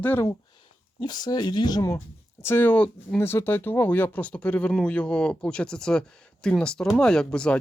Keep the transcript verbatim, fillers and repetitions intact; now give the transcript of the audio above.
Дереву. І все, і ріжемо. Це його не звертайте увагу, я просто перевернув його, виходить, це тильна сторона, якби задня.